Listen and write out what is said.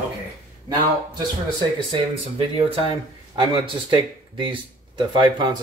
Okay, now just for the sake of saving some video time, I'm going to just take the 5 pounds of